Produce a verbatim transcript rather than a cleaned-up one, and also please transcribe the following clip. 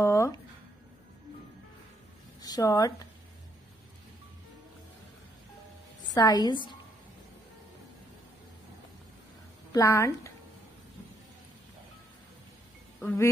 A short sized plant.